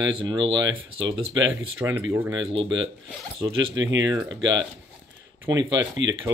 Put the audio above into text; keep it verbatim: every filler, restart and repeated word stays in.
In real life, so this bag is trying to be organized a little bit. So just in here, I've got twenty-five feet of coat.